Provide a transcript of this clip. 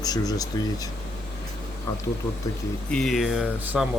Вже стоїть. А тут от такий. І сам.